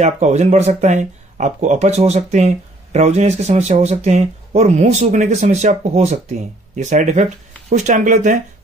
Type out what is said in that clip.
आपका वजन बढ़ सकता है, आपको अपच हो सकते हैं, ड्राउजीनेस की समस्या हो सकती है और मुंह सूखने की समस्या आपको हो सकती है। ये साइड इफेक्ट कुछ टाइम के लिए होते हैं।